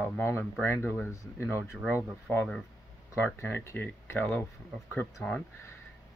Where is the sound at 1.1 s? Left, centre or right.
Left.